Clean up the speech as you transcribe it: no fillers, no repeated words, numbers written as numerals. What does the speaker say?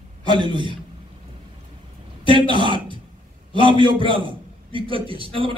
Hallelujah. Tender heart. Love your brother. Be courteous. Na cava na